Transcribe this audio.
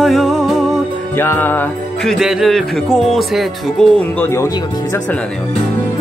야, 그대를 그곳에 두고 온 것, 여기가 개작살 나네요.